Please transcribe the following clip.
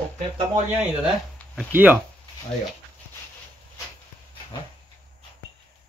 Pouco tempo tá molinho ainda, né? Aqui, ó. Aí, ó. Ó.